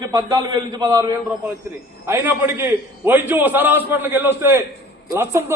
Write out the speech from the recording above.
14,000 నుంచి 16,000 రూపాయలు వచ్చినాయి. అయినప్పటికీ వైద్యం ఒకసారి హాస్పిటల్కి వెళ్ళొస్తే లక్షలతో.